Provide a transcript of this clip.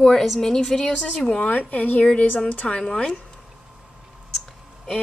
As many videos as you want, and here it is on the timeline.